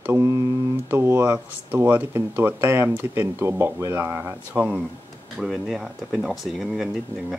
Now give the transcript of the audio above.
ตรงตัวที่เป็นตัวแต้มที่เป็นตัวบอกเวลาฮะช่องบริเวณนี้ฮะจะเป็นออกสีเงินๆนิดหนึ่งนะ